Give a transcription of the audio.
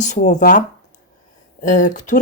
Słowa, które